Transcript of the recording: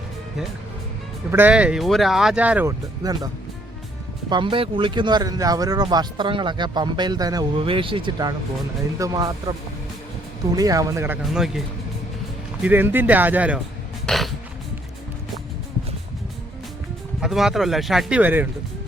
ഇവിടെ ഒരു ആചാരമുണ്ട്. ഇതുണ്ടോ, പമ്പയെ കുളിക്കുന്നവരുണ്ട്, അവരുടെ വസ്ത്രങ്ങളൊക്കെ പമ്പയിൽ തന്നെ ഉപേക്ഷിച്ചിട്ടാണ് പോകുന്നത്. എന്തുമാത്രം തുണിയാവെന്ന് കിടക്കണം നോക്കി. ഇതെന്തിന്റെ ആചാരമാണ്? അതുമാത്രമല്ല ഷഡ്ഡി വരെയുണ്ട്.